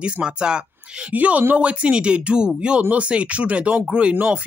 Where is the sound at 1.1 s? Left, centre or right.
Right.